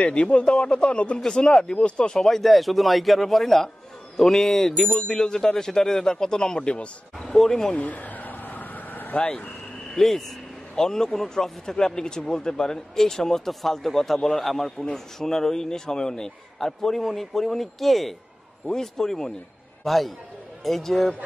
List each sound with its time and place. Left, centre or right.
0.0 s speech: left
2.1 s a man's voice: centre
7.2 s speech: centre
7.7 s vehicle: left
9.2 s speech: left
9.9 s a man's voice: centre